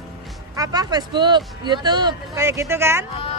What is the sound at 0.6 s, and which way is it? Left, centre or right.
Speech, centre.